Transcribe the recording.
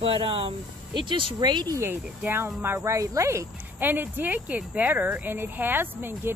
But it just radiated down my right leg, and it did get better, and it has been getting.